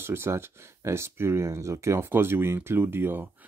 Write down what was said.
research experience. Okay, of course you will include your